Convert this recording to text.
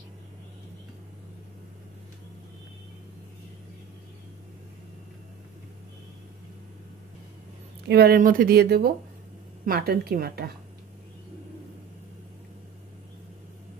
এবার এর মধ্যে দিয়ে দেব মাটন কিমাটা।